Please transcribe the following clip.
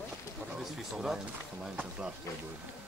Ar trebui să fie surat. S-au mai întâmplat treburi.